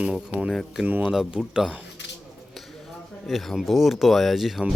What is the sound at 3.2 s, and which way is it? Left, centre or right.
Speech, centre.